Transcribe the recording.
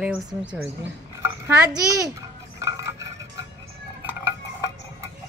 उसमें चढ़ गया। हाँ जी।